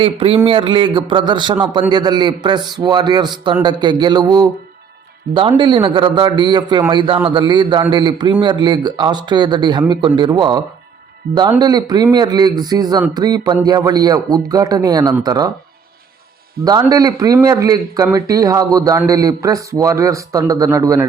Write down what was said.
Premier league ಪ್ರದರ್ಶನ ಪಂದ್ಯದಲ್ಲಿ press warriors ತಂಡಕ್ಕೆ ಗೆಲುವು. ದಾಂಡೇಲಿ ನಗರದ ಡಿಎಫ್ಎ ಮೈದಾನದಲ್ಲಿ ದಾಂಡೇಲಿ ಪ್ರೀಮಿಯರ್ ಲೀಗ್ ಆಶ್ರಯದಡಿ ಹಮ್ಮಿಕೊಂಡಿರುವ ದಾಂಡೇಲಿ premier league season 3 ಪಂದ್ಯಾವಳಿಯ ಉದ್ಘಾಟನೆಯ ನಂತರ ದಾಂಡೇಲಿ premier league committee ಹಾಗೂ ದಾಂಡೇಲಿ ಪ್ರೆಸ್ ವಾರಿಯರ್ಸ್ ತಂಡದ ನಡುವೆ.